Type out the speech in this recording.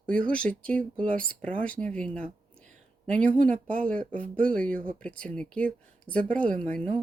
У його житті була справжня війна. На нього напали, вбили його працівників, забрали майно.